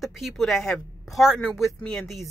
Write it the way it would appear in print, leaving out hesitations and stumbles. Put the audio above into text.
The people that have partnered with me in these